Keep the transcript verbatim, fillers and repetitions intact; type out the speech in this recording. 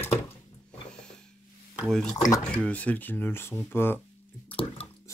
Pour éviter que celles qui ne le sont pas.